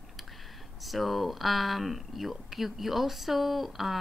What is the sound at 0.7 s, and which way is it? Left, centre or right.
A woman's voice, centre.